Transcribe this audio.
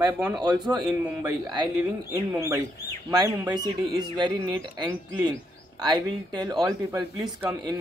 I born also in Mumbai. I living in Mumbai. My Mumbai city is very neat and clean. I will tell all people, please come in.